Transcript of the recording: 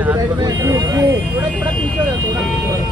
थोड़ा थोड़ा पीछे हो जाओ, थोड़ा।